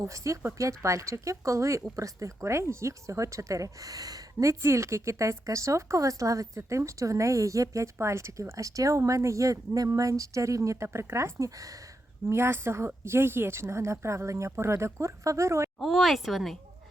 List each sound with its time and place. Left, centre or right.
0.0 s speech: right
12.3 s speech: right
15.8 s speech: centre